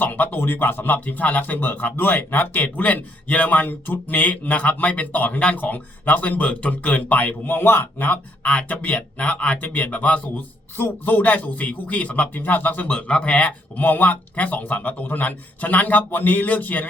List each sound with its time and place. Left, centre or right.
0.0 s speech: left
7.4 s a man's voice: left
8.0 s speech: left
10.8 s speech: left
13.8 s speech: left